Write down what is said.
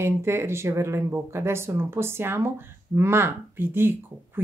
Riceverla in bocca. Adesso non possiamo, ma vi dico qui.